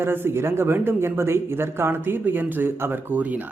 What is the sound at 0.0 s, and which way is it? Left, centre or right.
Speech, right.